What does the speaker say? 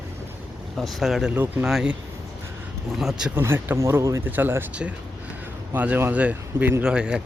রাস্তাঘাটে লোক নাই, মনে হচ্ছে কোনো একটা মরুভূমিতে চলে আসছে। মাঝে মাঝে ভিন গ্রহে এক।